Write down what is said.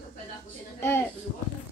É.